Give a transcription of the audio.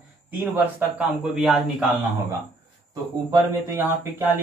3 वर्ष तक का हमको ब्याज निकालना होगा। तो ऊपर में तो यहाँ पे क्या